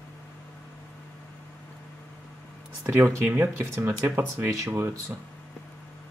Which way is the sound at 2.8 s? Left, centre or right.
Right.